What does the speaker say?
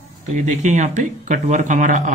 तो ये देखिए यहाँ पे कटवर्क हमारा आ